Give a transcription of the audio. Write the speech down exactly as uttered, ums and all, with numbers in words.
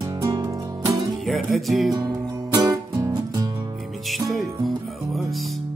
Я один и мечтаю о вас.